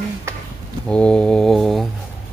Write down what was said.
오.